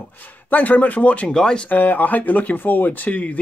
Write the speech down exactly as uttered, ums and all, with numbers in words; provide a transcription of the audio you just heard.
Thanks very much for watching, guys. Uh, I hope you're looking forward to the